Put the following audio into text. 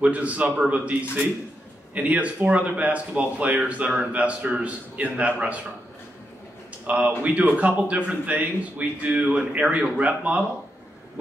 which is a suburb of DC. And he has 4 other basketball players that are investors in that restaurant. We do a couple different things. We do an area rep model.